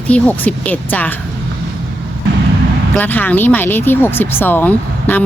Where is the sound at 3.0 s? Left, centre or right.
Centre.